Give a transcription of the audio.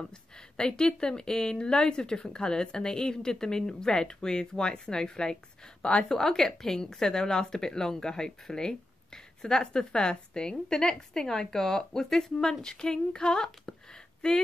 They did them in loads of different colours, and they even did them in red with white snowflakes. But I thought I'll get pink so they'll last a bit longer, hopefully. So that's the first thing. The next thing I got was this Munchkin cup. This